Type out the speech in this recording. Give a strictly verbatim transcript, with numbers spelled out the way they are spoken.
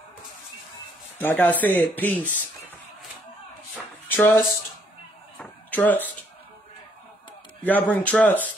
Like I said, peace. Trust. Trust. You gotta bring trust.